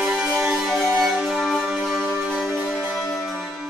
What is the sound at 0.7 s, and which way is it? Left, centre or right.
Music, centre.